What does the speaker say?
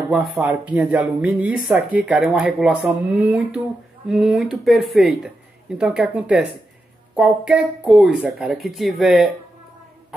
Alguma farpinha de alumínio. Isso aqui, cara, é uma regulação muito, muito perfeita. Então o que acontece? Qualquer coisa, cara, que tiver